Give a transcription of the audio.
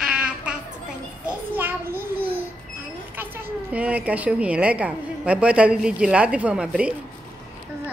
A participante especial, Lili. A minha cachorrinha. É, cachorrinha, legal. Vai botar a Lili de lado e vamos abrir?